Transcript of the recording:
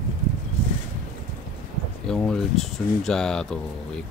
영월 주전자도.